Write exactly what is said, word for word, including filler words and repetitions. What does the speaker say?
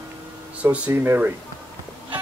So see Mary.